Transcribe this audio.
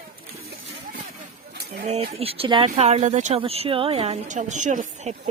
Evet, işçiler tarlada çalışıyor. Yani çalışıyoruz hep.